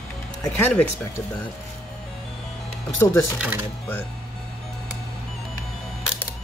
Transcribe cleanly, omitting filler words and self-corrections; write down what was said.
I kind of expected that. I'm still disappointed, but...